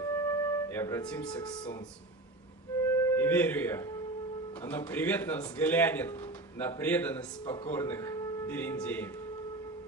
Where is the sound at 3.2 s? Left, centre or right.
Centre.